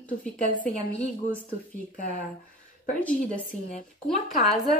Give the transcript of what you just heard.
Tu fica sem amigos, tu fica perdida, assim, né? Com a casa.